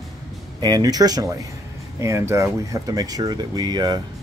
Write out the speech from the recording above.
and nutritionally. And we have to make sure that we